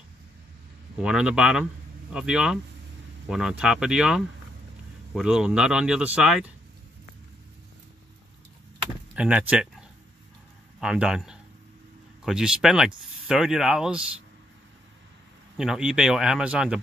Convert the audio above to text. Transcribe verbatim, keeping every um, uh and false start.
One on the bottom of the arm, one on top of the arm, with a little nut on the other side. And that's it. I'm done. 'Cause you spend like thirty dollars, you know, eBay or Amazon to